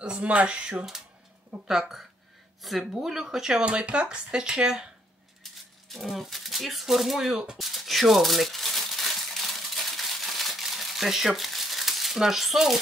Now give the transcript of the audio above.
Змащу отак цибулю, хоча воно і так стече. І сформую човник. Це щоб наш соус.